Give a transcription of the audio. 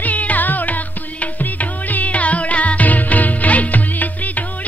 راوړه، ښکلي سرې جوړې راوړه، ښکلي سرې جوړې.